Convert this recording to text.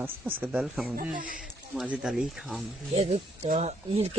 আজকে ডাল খাম, মাঝে ডালি খাম।